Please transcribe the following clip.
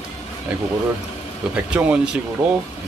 네, 그거를 그 백종원식으로.